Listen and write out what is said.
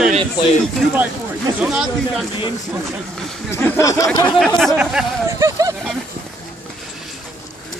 Play. 2x4. You should not be back.